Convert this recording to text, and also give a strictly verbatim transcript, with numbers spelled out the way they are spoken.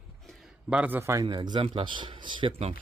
Bardzo fajny egzemplarz z świetną